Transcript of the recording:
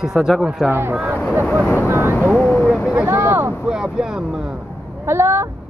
Si sta già gonfiando. Oh, mica c'è la fiamma. Hello?